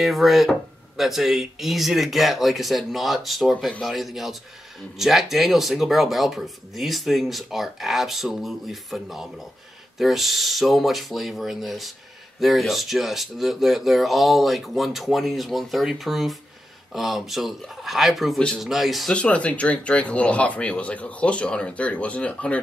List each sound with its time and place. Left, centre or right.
0.0 s speech: centre
19.1 s speech: centre